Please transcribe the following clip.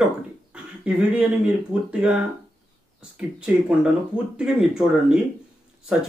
ఒకటి, ఈ వీడియోని మీరు పూర్తిగా స్కిప్ చేయకుండాను పూర్తిగా మీరు చూడండి.